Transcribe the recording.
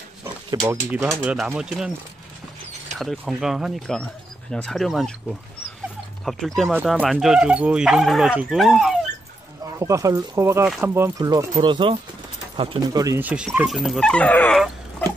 이렇게 먹이기도 하고요. 나머지는 다들 건강하니까 그냥 사료만 주고, 밥 줄 때마다 만져주고 이름 불러주고 호각 한번 불어서 밥 주는 걸 인식시켜 주는 것도.